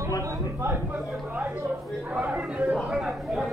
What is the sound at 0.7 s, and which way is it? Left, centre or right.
Speech, right.